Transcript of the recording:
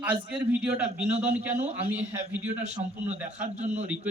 আজকের ভিডিওটা বিনোদন কেন, আমি হ্যাঁ ভিডিওটা সম্পূর্ণ দেখার জন্য রিকোয়েস্ট।